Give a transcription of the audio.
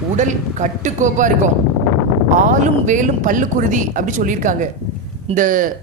உடல் கட்டுக்கோப்பாக இருக்கும். ஆளும் வேலும் பல்லுக்குருதி அப்படி சொல்லியிருக்காங்க. இந்த